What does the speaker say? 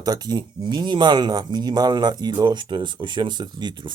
Taki minimalna ilość to jest 800 litrów.